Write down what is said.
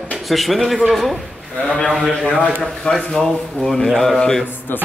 Ist der schwindelig oder so? Ja, ich habe Kreislauf und Ja, okay. Das.